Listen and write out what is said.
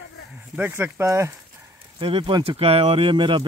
देख सकता है, ये भी पहुंच चुका है। और ये मेरा।